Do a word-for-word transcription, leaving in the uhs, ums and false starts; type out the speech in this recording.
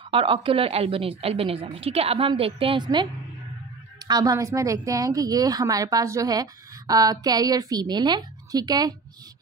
और ocular albinism है, ठीक है। अब हम देखते हैं इसमें अब हम इसमें देखते हैं कि ये हमारे पास जो है कैरियर फीमेल है, ठीक है।